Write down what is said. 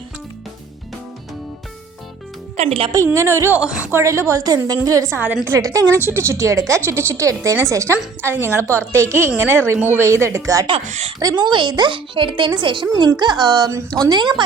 കണ്ടില്ല? അപ്പോൾ ഇങ്ങനെ ഒരു കുഴൽ പോലത്തെ എന്തെങ്കിലും ഒരു സാധനത്തിലിട്ടിട്ട് ഇങ്ങനെ ചുറ്റി ചുറ്റി എടുക്കുക. ചുറ്റി ചുറ്റി എടുത്തതിന് ശേഷം അത് നിങ്ങൾ പുറത്തേക്ക് ഇങ്ങനെ റിമൂവ് ചെയ്തെടുക്കുക കേട്ടോ. റിമൂവ് ചെയ്ത് എടുത്തതിന് ശേഷം നിങ്ങൾക്ക് ഒന്നിനെങ്കിൽ.